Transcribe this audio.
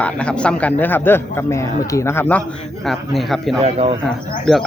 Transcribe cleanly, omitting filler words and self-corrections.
าทนะครับ ซ้ำกันเด้อครับเด้อ กับแม่เมื่อกี้นะครับเนาะ ครับ นี่ครับพี่น้อง เลือกเอา เลือก